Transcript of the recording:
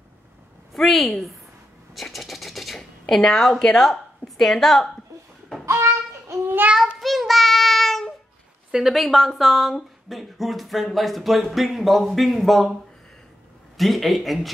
Freeze. And now get up, stand up. And now bing bong. Sing the bing bong song. Who's the friend likes to play bing bong, bing bong. D-A-N-G.